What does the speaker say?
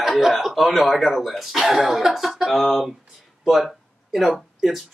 Yeah. Oh no, I got a list. But you know, it's